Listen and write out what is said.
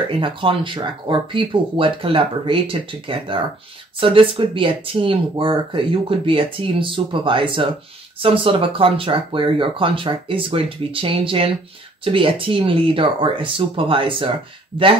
In a contract or people who had collaborated together. So this could be a team work. You could be a team supervisor, some sort of a contract where your contract is going to be changing to be a team leader or a supervisor. That